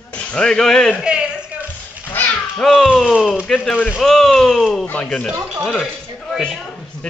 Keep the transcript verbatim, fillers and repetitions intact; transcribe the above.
All right, go ahead. Okay, let's go. Oh, get that. Oh, my goodness. What a, did you, did